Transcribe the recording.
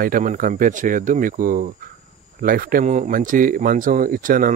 Item అని compare చేయొద్దు. మీకు లైఫ్ టైము మంచి మంచం ఇచ్చాను.